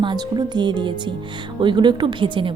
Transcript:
মাছগুলো দিয়ে দিয়েছি, ওইগুলো একটু ভেজে নেব।